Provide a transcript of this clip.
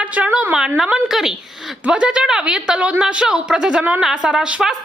ચરણોમાં નમન કરી ધ્વજા ચડાવી તલોદના સૌ પ્રજાજનોના સારા સ્વાસ્થ્ય.